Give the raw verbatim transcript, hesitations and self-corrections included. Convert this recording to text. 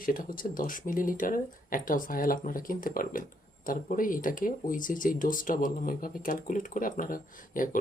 সেটা হচ্ছে দশ মিলিলিটারের একটা ভায়াল আপনারা কিনতে পারবেন। তারপরে এটাকে ওই যে যেই ডোজটা বললাম ওইভাবে ক্যালকুলেট করে আপনারা ইয়ে করবেন।